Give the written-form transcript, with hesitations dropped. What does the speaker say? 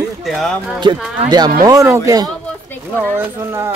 Te amo. ¿Qué? ¿De amor o qué? No, es una...